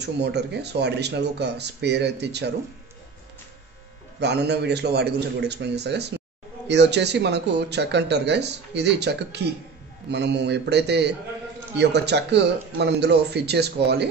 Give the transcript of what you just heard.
మోటార్కి. So అడిషనల్గా ఒక spare అయితే ఇచ్చారు. రానున్న వీడియోస్లో వాటి గురించి కూడా ఎక్స్ప్లెయిన్ చేస్తాను గైస్. ఇది వచ్చేసి మనకు చక్ అంటారు గైస్. ఇది చక్ కీ. మనము ఎప్పుడైతే ఈ యొక్క చక్ మనం ఇందులో ఫిట్ చేసుకోవాలి.